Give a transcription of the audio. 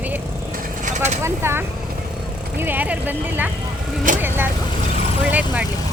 ಭಗವಂತ, ನೀವು ಯಾರ್ಯಾರು ಬಂದಿಲ್ಲ, ನಿಮಗೂ ಎಲ್ಲರಿಗೂ ಒಳ್ಳೇದು ಮಾಡಲಿ.